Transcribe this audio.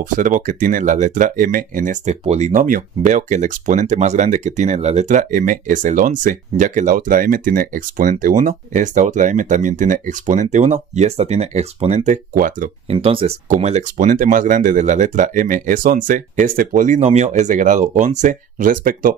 Observo que tiene la letra M en este polinomio. Veo que el exponente más grande que tiene la letra M es el 11, ya que la otra M tiene exponente 1, esta otra M también tiene exponente 1 y esta tiene exponente 4. Entonces, como el exponente más grande de la letra M es 11, este polinomio es de grado 11 respecto